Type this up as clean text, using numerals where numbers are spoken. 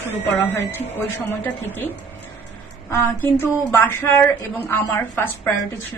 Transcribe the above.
শুরু করা হয় ঠিক ওই সময়টা থেকেই। কিন্তু বাসার এবং আমার ফার্স্ট প্রায়োরিটি ছিল।